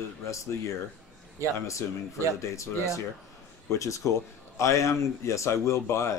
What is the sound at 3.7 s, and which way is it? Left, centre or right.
Speech, left.